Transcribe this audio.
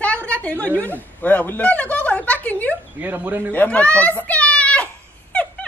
Kurgat en konyun. Oya bule. Kale kokoik parking yu. Ikere murenik. Kemwet kabisa.